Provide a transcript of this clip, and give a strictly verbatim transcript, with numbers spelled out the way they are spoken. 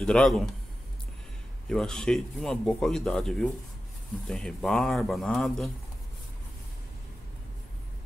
Dragon, eu achei de uma boa qualidade, viu? Não tem rebarba, nada.